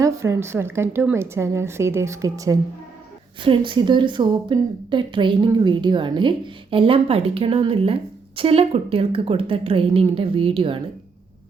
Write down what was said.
Hello friends, welcome to my channel Seetha's Kitchen. Friends, ഇതൊരു സോപ്പിന്റെ training video ആണ്. എല്ലാം പഠിക്കണമെന്നുള്ള ചില കുട്ടികൾക്ക് കൊടുത്ത ട്രെയിനിങ്ങിന്റെ വീഡിയോ ആണ്.